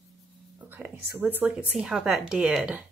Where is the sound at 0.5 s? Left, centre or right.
Right.